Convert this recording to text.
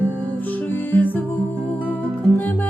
Почувши звук.